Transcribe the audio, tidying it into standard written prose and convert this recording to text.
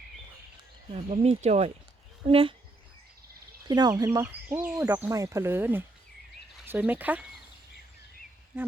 บ่มีจอย เบิ่งแหน่ พี่น้องเห็นบ่ โอ้ ดอกไม้ผะเหลอนี่ สวยไหมคะ งา